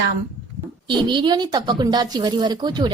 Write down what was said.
ఈ వీడియోని తప్పకుండా చివరి వరకు చూడండి.